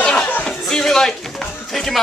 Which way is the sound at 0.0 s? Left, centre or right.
Centre.